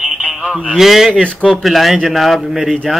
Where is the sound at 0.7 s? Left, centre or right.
Centre.